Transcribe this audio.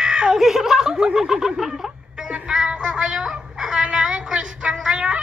Ang hirap. Tumatawa ko kayo. Akala ko Christian kayo.